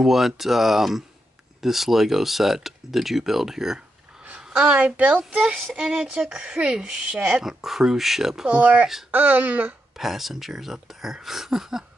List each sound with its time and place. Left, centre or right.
0.0 s speech: centre
4.4 s a sound: right
4.6 s a woman's voice: right
5.8 s speech: centre
7.2 s speech: centre
8.5 s a woman's voice: right
9.1 s speech: right
9.9 s speech: centre